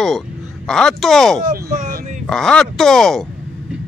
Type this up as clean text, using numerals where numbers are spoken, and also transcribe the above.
Готов! Готов!